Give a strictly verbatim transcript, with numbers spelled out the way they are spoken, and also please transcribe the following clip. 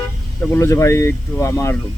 তো বললো যে ভাই একটু আমার।